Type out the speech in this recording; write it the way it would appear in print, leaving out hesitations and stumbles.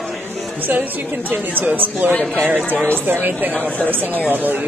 So as you continue to explore the character, is there anything on a personal level you